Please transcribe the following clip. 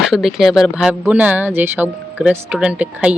দেখে আবার ভাববো না যে সব রেস্টুরেন্টে খাই।